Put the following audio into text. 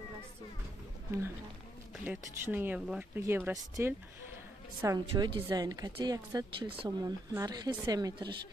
Клеточный евростиль, сангчои дизайн кати, 140 сомон нархи 3 метрш.